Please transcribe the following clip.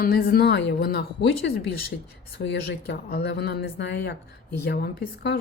Не знає, вона хоче збільшити своє життя, але вона не знає як. І я вам підскажу.